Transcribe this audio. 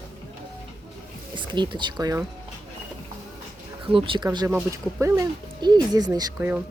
З квіточкою. Хлопчика вже, мабуть, купили і зі знижкою.